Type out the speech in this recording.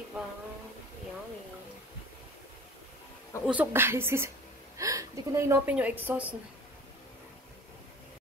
Diba? Yummy. Ang usok, guys, kasi hindi ko na inopen yung exhaust.